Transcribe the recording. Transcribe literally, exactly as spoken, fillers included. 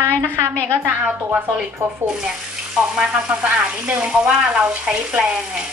ท้ายนะคะเมย์ก็จะเอาตัว Solid Perfume เนี่ยออกมาทำความสะอาดนิดนึงเพราะว่าเราใช้แปรงเนี่ย